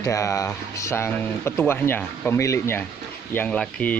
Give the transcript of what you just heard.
Ada sang petuahnya, pemiliknya yang lagi